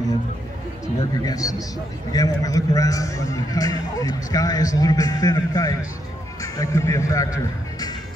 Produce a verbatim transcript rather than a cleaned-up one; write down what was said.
To work against us. Again, when we look around, when the kite, the sky is a little bit thin of kites, that could be a factor.